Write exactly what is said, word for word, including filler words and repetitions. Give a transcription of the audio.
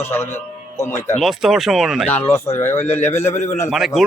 দশ হাজার কম হইতে। লস তো হওয়ার সম্ভাবনা নাই। না, লস হয় ওই লেভেল লেভেল। মানে গরু।